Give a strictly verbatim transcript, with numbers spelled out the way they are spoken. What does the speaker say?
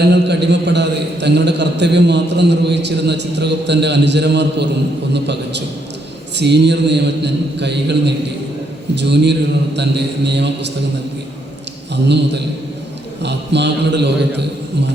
അടിമപ്പെടാതെ തങ്ങളുടെ കർത്തവ്യം മാത്രം നിർവഹിച്ചിരുന്ന ചിത്രഗുപ്തന്റെ അനുചരന്മാർ പോലും ഒന്ന് പകച്ചു. സീനിയർ നിയമജ്ഞൻ കൈകൾ നീട്ടി. ജൂനിയറിനു തന്റെ നിയമപുസ്തകം നൽകി. അന്നുമുതൽ ആത്മാക്കളുടെ ലോകത്ത്.